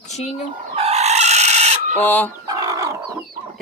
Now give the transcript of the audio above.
Ó.